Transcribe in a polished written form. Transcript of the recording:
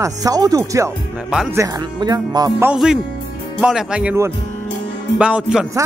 60 triệu này, bán rẻ nhá, mà bao zin, bao đẹp anh em luôn, bao chuẩn xác.